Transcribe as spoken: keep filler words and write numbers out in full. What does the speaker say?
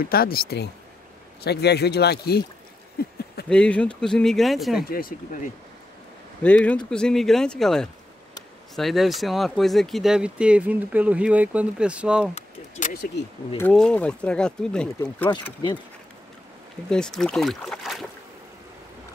Cortado esse trem. Será que viajou de lá aqui? Veio junto com os imigrantes, né? Tirar isso aqui pra ver. Veio junto com os imigrantes, galera. Isso aí deve ser uma coisa que deve ter vindo pelo rio aí quando o pessoal... Quero tirar isso aqui, vamos ver. Pô, vai estragar tudo, hein? Tem um plástico aqui dentro. O que tá escrito aí?